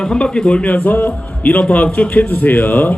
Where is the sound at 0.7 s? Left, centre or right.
Left.